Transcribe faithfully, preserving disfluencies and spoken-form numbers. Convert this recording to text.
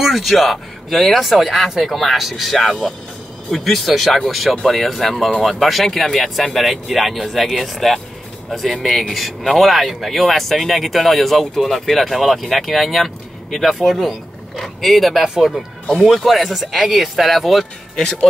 Furcsa! Ugye én azt hiszem, hogy átmegyek a másik sávba. Úgy biztonságosabban érzem magamat. Bár senki nem ijedt szembe, egyirányú az egész, de azért mégis. Na, hol álljunk meg? Jó messze mindenkitől, nehogy az autónak véletlen valaki neki menjen. Itt befordulunk? Ide befordulunk. A múltkor ez az egész tele volt, és